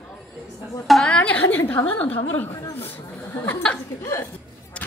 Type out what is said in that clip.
아니, 담아놓 담으라고.